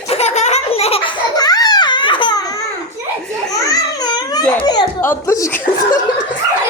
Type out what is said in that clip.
Anne. Gel. Atla şu kızı.